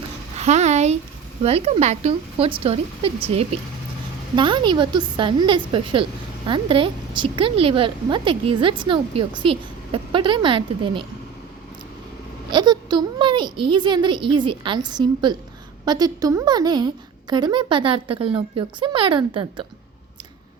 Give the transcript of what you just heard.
Hi, welcome back to Food Story with JP. ನಾನಿವತ್ತು Sunday special ಅಂದರೆ chicken liver ಮತ್ತು ಗಿಝರ್ಡ್ಸ್ನ ಉಪಯೋಗಿಸಿ ಪೆಪ್ಪರ್ ಡ್ರೈ ಮಾಡ್ತಿದ್ದೇನೆ. ಇದು ತುಂಬಾ ಈಸಿ ಅಂದರೆ easy and simple ಮತ್ತು ತುಂಬಾ ಕಡಿಮೆ ಪದಾರ್ಥಗಳನ್ನ ಉಪಯೋಗಿಸಿ ಮಾಡೋಂಥದ್ದು.